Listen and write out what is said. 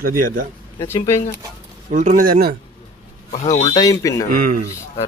ఇట్లా తీయద్దా? చింపేయంగా. ఉల్టున్నది అన్న. ఉల్టా చింపిన్నా.